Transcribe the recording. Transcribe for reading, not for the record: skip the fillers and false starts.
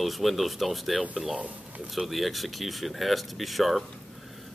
Those windows don't stay open long. And so the execution has to be sharp.